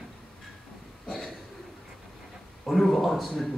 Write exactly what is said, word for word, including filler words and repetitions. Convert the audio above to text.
Og nå var alt snudd på.